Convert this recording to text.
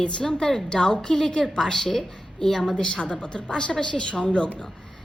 গিয়েছিলাম তার ডাউকি লেকের পাশে এই আমাদের সাদা পাথর পাশাপাশি সংলগ্ন।